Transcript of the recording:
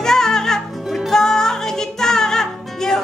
Agarra, percorre a guitarra e eu.